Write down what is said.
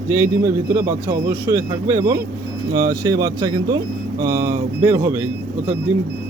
যে এই ডিমের ভিতরে বাচ্চা অবশ্যই থাকবে এবং সেই বাচ্চা কিন্তু বের হবে, অর্থাৎ ডিম।